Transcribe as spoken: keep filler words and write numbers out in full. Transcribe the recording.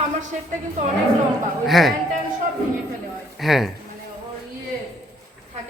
আমার শেডটা কিন্তু অনেক লম্বা, ওই হ্যাঁ। ফ্যান ট্যান সব ভেঙে ফেলে হয়। হ্যাঁ। মানে ওর ইয়ে থাকে।